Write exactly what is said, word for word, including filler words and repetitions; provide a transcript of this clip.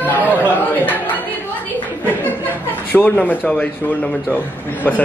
शोर ना मचाओ भाई, शोर ना मचाओ, पसंद।